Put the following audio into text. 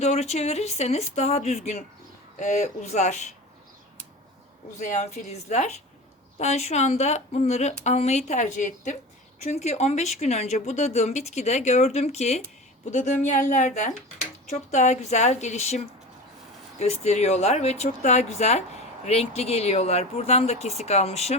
Doğru çevirirseniz daha düzgün uzar. Uzayan filizler. Ben şu anda bunları almayı tercih ettim. Çünkü 15 gün önce budadığım bitkide gördüm ki budadığım yerlerden çok daha güzel gelişim gösteriyorlar ve çok daha güzel renkli geliyorlar. Buradan da kesik almışım.